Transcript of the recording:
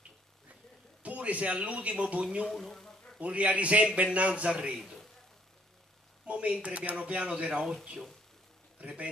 Pure se all'ultimo pugnunu, un riari sempre innanzi arreto. Mo mentre piano piano te raocchio,